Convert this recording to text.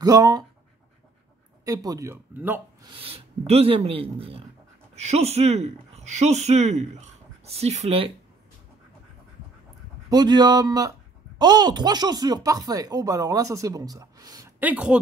Gants et podium. Non. Deuxième ligne. Chaussures, chaussures, sifflet, podium. Oh, trois chaussures, parfait. Oh, bah alors là, ça c'est bon, ça. Écro.